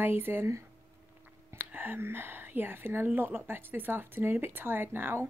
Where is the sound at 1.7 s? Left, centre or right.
Right.